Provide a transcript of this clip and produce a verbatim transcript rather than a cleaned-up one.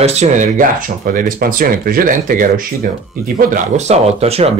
Versione del Garchomp dell'espansione precedente che era uscito di tipo drago, stavolta ce l'abbiamo.